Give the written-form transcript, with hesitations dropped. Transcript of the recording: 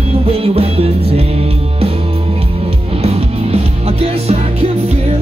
The way your weapons aim. I guess I can feel.